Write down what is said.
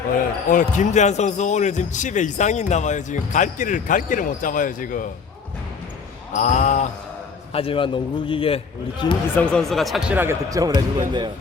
오늘 김재한 선수 오늘 지금 칩에 이상이 있나 봐요. 지금 갈 길을 못 잡아요 지금. 아, 하지만 농구기계 우리 김기성 선수가 착실하게 득점을 해주고 있네요.